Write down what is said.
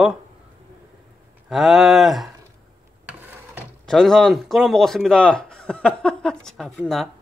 아, 전선 끊어 먹었습니다. 참나.